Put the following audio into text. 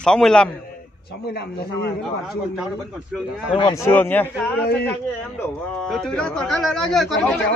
65. 65 rồi vẫn còn xương, vẫn còn xương nhé. Từ từ đó còn cái này.